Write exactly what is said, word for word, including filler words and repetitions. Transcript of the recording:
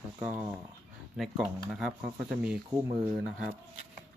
แล้วก็ ในกล่องนะครับเขาก็จะมีคู่มือนะครับ